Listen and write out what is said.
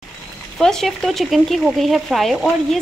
First shift तो chicken की हो गई है फ्राई और ये।